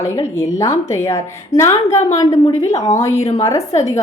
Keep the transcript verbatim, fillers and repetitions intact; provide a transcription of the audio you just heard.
எல்லாம் தயார். நான்காம் ஆண்டு முடிவில் ஆயிரம் அரசு அதிகாரிகள்.